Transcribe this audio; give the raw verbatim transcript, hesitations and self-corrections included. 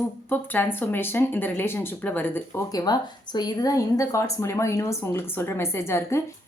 Super transformation இந்த ரிலேஷன்ஷிப்பில் வருது, ஓகேவா? ஸோ இதுதான் இந்த கார்ட்ஸ் மூலிமா யூனிவர்ஸ் உங்களுக்கு சொல்கிற மெசேஜாக இருக்குது.